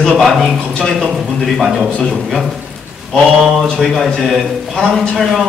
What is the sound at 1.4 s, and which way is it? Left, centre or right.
Speech, centre.